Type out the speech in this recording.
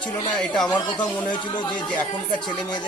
ছিল না, এটা আমার কোথাও মনে হয়েছিল যে এখনকার ছেলে মেয়েদের।